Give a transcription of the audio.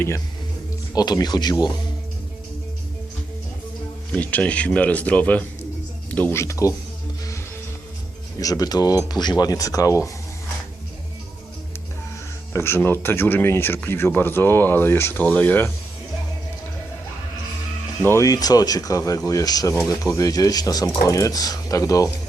O to mi chodziło. Mieć części w miarę zdrowe do użytku i żeby to później ładnie cykało. Także no te dziury mnie niecierpliwią bardzo, ale jeszcze to oleję. No i co ciekawego jeszcze mogę powiedzieć na sam koniec, tak do